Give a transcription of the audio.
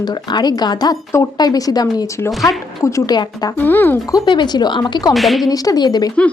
আরে গাধা, তোরটাই বেশি দাম নিয়েছিল। হাট কুচুটে একটা। খুব ভেবেছিল আমাকে কম দামি জিনিসটা দিয়ে দেবে।